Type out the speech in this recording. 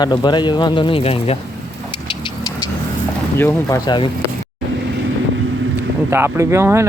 ખાડો ભરાઈ જાય તો વાંધો નહીં કાંઈ ગયા. જો હું પાછા આવી તો આપણી બે હોય ને.